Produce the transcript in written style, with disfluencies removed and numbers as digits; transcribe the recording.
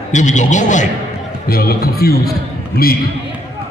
Here we go. Go right. Yeah, look confused. Leak.